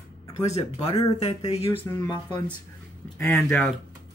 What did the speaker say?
Was it butter that they used in the muffins? And